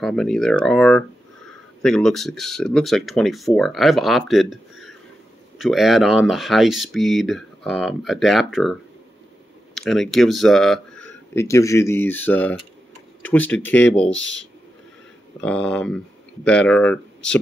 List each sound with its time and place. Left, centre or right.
0.0 s speech: centre
9.8 s speech: centre
14.1 s speech: left
15.4 s speech: centre